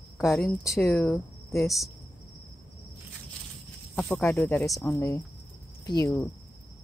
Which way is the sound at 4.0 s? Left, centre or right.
Centre.